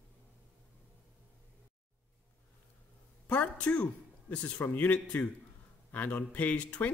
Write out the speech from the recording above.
Part 2. This is from Unit 2, and on page